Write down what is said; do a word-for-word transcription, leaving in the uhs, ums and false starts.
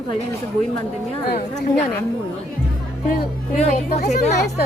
관련해서 모임 만들면 응, 작년에. 사람들이 안 모여. 그래서, 그래서 또 하셨나 했어요.